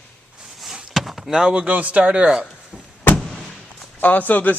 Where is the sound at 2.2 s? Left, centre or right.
Centre.